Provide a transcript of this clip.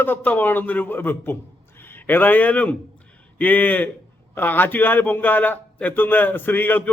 തത്തമാണെന്നൊരു വെപ്പും. ഏതായാലും ഈ ആറ്റുകാല് പൊങ്കാല എത്തുന്ന സ്ത്രീകൾക്ക്.